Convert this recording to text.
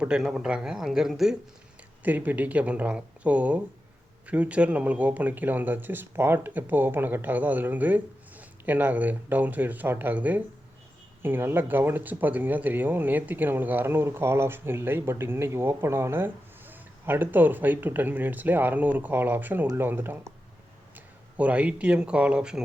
என்ன பண்ணுறாங்க, அங்கேருந்து திருப்பி டிகே பண்ணுறாங்க. ஸோ ஃப்யூச்சர் நம்மளுக்கு ஓப்பனுக்கு கீழே வந்தாச்சு. ஸ்பாட் எப்போ ஓப்பனை கட் ஆகுதோ அதுலேருந்து என்ன ஆகுது, down side start ஆகுது. நீங்கள் நல்லா கவனித்து பார்த்தீங்கன்னா தெரியும், நேற்றுக்கு நம்மளுக்கு 600 கால் ஆப்ஷன் இல்லை. பட் இன்றைக்கி ஓப்பன் ஆன அடுத்த ஒரு 5 to 10 மினிட்ஸ்லேயே 600 call option உள்ளே வந்துட்டாங்க. ஒரு ITM call option.